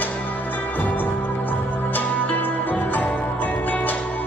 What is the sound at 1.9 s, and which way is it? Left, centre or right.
Music, left.